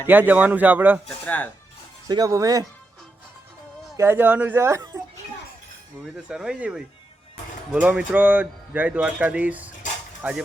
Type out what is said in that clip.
ક્યાં જવાનું છે આપણે? છત્રાલ. શું કે ભૂમિ, ક્યાં જવાનું છે? ભૂમિ તો શરમાઈ જઈ ભાઈ. બોલો મિત્રો, જય દ્વારકાધીશ. આજે.